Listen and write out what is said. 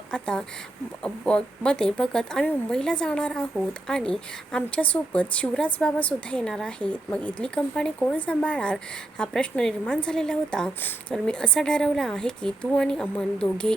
आता मध्ये बघत आम्ही मुंबईला जाणार आहोत आणि आमच्यासोबत शिवराज बाबासुद्धा येणार आहेत. मग इथली कंपनी कोण सांभाळणार हा प्रश्न निर्माण झालेला होता. तर मी असं ठरवलं आहे की तू आणि अमन दोघे.